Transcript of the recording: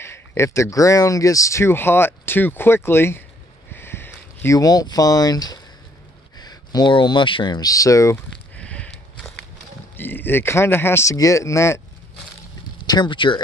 If the ground gets too hot too quickly, you won't find morel mushrooms. So it kind of has to get in that temperature